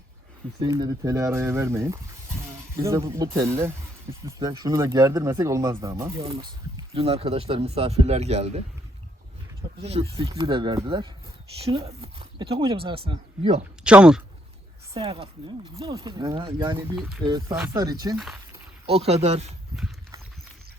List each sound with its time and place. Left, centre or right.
0.6 s speech: centre
9.8 s speech: centre
13.8 s speech: centre
14.9 s speech: centre
19.7 s clip-clop: centre